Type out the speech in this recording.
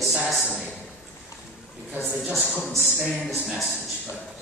Assassinated because they just couldn't stand his message. But